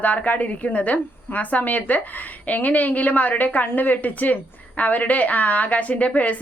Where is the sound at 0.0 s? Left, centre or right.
Left.